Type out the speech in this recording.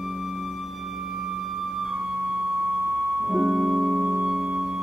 (no speech)